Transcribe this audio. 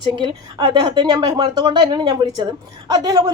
പക്ഷെങ്കിൽ അദ്ദേഹത്തെ ഞാൻ ബഹുമാനത്തെ കൊണ്ട് തന്നെയാണ് ഞാൻ വിളിച്ചത്. അദ്ദേഹം.